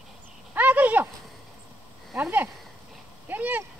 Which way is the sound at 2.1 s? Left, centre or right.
Right.